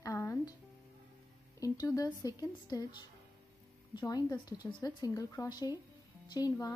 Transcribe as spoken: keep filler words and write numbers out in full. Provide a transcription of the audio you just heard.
and into the second stitch join the stitches with single crochet, chain one.